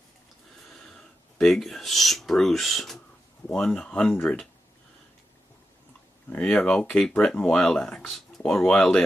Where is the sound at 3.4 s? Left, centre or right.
Centre.